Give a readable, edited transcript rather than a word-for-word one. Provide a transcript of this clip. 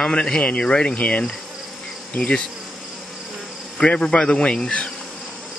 Dominant hand, your writing hand, and you just grab her by the wings.